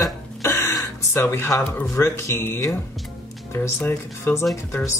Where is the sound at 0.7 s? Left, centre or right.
Left.